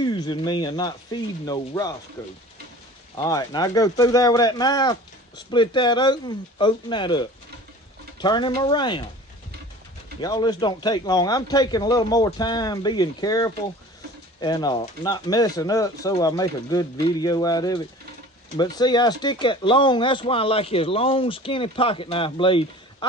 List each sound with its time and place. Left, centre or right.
0.0 s speech: centre
3.2 s speech: centre
10.2 s speech: centre